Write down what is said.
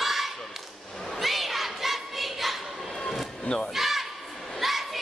We have just begun. No idea.